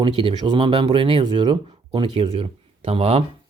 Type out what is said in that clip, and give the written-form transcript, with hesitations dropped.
12 demiş. O zaman ben buraya ne yazıyorum? 12 yazıyorum. Tamam.